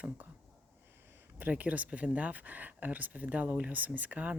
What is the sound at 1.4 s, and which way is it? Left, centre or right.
Speech, right.